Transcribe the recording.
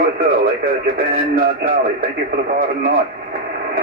QSL, Echo Japan, Charlie. Thank you for the 5 and 9.